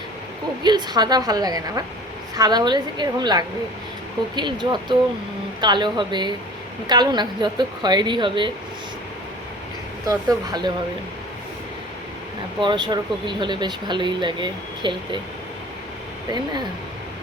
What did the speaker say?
কোকিল সাদা ভাল লাগে না, সাদা হলে সে কীরকম লাগবে। কোকিল যত কালো হবে, কালো না, যত খয়েরি হবে তত ভালো হবে। বড় সড়ো কোকিল হলে বেশ ভালোই লাগে খেলতে, তাই না?